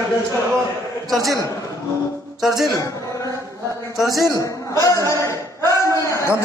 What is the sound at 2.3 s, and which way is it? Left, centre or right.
Speech, centre.